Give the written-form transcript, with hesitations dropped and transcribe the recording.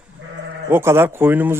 O kadar koyunumuz.